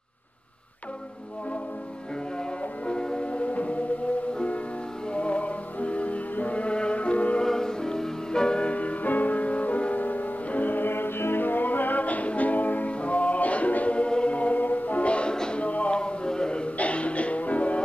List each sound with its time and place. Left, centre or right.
2.9 s music: centre
5.1 s music: left
7.4 s music: centre
15.6 s music: left